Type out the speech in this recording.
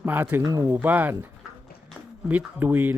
มาถึงหมู่บ้าน มิดดุย